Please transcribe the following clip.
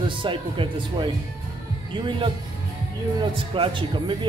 The side pocket this way. You will not scratch it, or maybe.